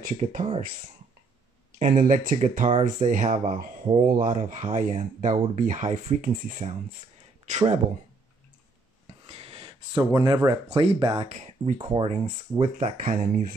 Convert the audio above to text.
Electric guitars. And electric guitars, they have a whole lot of high end that would be high frequency sounds, treble. So whenever I play back recordings with that kind of music,